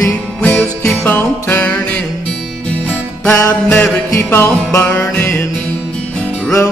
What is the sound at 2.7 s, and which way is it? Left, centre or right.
Music, centre.